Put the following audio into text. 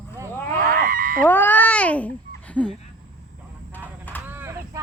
โอ้ย